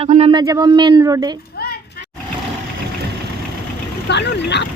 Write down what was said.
এখন আমরা যাব মেন রোডে।